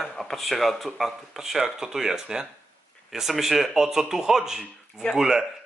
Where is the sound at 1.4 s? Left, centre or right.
Centre.